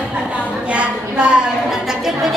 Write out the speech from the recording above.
Dạ, và đặc trưng của.